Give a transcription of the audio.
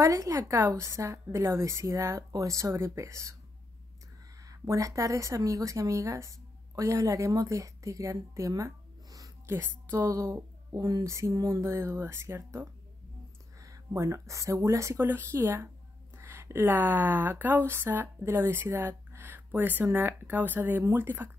¿Cuál es la causa de la obesidad o el sobrepeso? Buenas tardes, amigos y amigas. Hoy hablaremos de este gran tema que es todo un sinmundo de dudas, ¿cierto? Bueno, según la psicología, la causa de la obesidad puede ser una causa de multifactorial.